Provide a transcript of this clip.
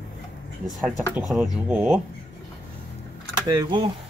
이제 살짝 또 걸어주고 빼고.